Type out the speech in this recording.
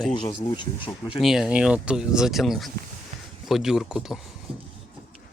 Хуже злучив. Що, включить? Ні, його тут затягнув по дюрку ту.